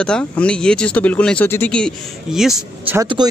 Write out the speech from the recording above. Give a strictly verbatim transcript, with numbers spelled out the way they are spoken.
था, हमने ये चीज़ तो बिल्कुल नहीं सोची थी कि इस छत को।